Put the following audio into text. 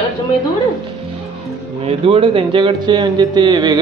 मेदूवडे. मेदूवडे त्यांच्याकडचे म्हणजे ते वेगळे.